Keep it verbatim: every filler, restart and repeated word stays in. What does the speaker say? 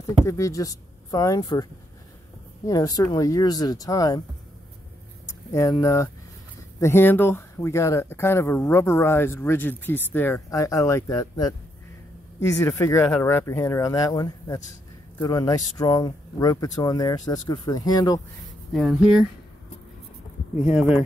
I think they'd be just fine for, you know, certainly years at a time. And uh, the handle, we got a, a kind of a rubberized rigid piece there. I, I like that. That easy to figure out how to wrap your hand around that one. That's a good one. Nice strong rope it's on there, so that's good for the handle. Down here we have our